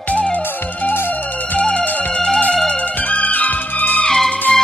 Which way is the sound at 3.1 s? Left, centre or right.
Left.